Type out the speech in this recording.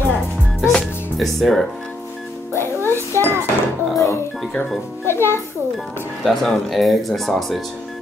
It's syrup. Wait, what's that? Uh-oh, be careful. What's that food? That's eggs and sausage.